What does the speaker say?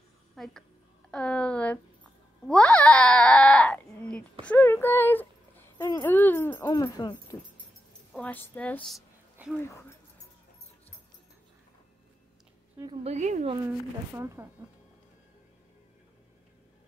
Like, what? Need to show you guys. And it was on my phone too. Watch this. Can record. So you can play games on the phone.